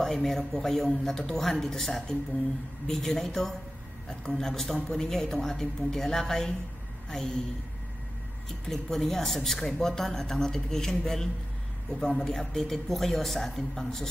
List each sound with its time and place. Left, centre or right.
0.0 s a man's voice: centre
8.6 s a man's voice: centre